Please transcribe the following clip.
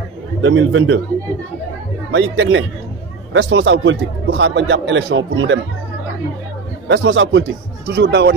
2022. May teg ne responsable politique du xaar ba jàpp élection pour mu dem. Responsable politique toujours da nga war.